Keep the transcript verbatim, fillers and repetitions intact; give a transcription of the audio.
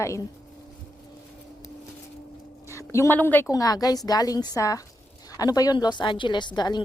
Yung malunggay ko nga guys, galing sa, ano ba yun, Los Angeles, galing.